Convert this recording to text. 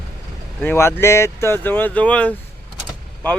आणि वाजले तर जवळजवळ.